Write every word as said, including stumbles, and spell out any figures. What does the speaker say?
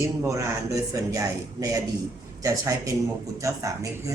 ลิ่นโบราณโดยส่วนใหญ่ในอดีตจะใช้เป็นมงกุฎเจ้าสาวในเพื่อ